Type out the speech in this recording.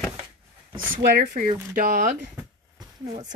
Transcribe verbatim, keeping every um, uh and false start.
Sweater for your dog. I don't know what size.